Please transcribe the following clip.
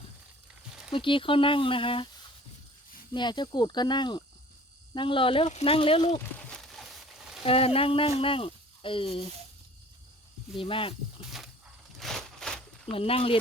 เมื่อกี้เขานั่งนะคะ เนี่ยเจ้ากูดก็นั่ง นั่งรอเร็ว นั่งเร็วลูก เออ นั่งนั่งนั่งเออ ดีมาก เหมือนนั่งเรียน